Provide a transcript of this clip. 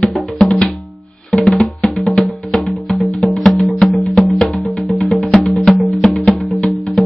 (no speech)